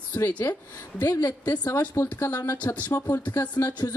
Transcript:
Sürece devlette savaş politikalarına, çatışma politikasına, çözüm